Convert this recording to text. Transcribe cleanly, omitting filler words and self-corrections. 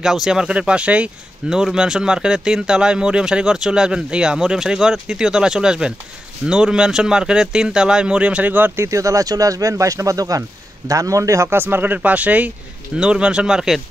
গাউসিয়া মার্কেটের পাশেই নূর ম্যানশন মার্কেটের 3 তলায় মরিয়ম শাড়িঘর চলে আসবেন। মরিয়ম শাড়িঘর তৃতীয় তলায় চলে আসবেন। নূর ম্যানশন মার্কেটের 3 তলায় মরিয়ম শাড়িঘর তৃতীয় তলায় চলে আসবেন, 22 নম্বর দোকান। ধানমন্ডি হকার্স মার্কেটের পাশেই নূর ম্যানশন মার্কেট।